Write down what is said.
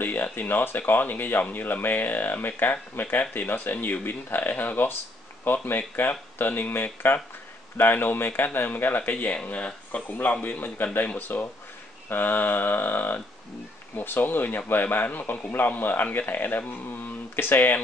Thì nó sẽ có những cái dòng như là Mecat. Mecat thì nó sẽ nhiều biến thể ha, Ghost Mecat, Turning Mecat, Dino Mecat. Dino Mecat là cái dạng con khủng long biến mà gần đây một số người nhập về bán mà con khủng long mà ăn cái thẻ để cái xe.